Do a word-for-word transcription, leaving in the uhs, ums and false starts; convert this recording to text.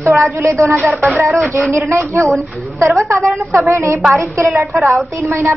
सोळा जुलै दोन हजार पंधरा रोजी निर्णय घेऊन सर्वसाधारण सभेने पारित केलेला ठराव तीन महिन्या.